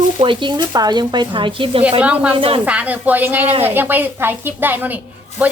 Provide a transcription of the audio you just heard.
รู้ป่วยจริงหรือเปล่ายังไปถ่ายคลิปยัง เรียก ไป ร้องความ นู่นนี่นั่น สงสารเออป่วยยังไงนะยังไปถ่ายคลิปได้นู่นนี่บ่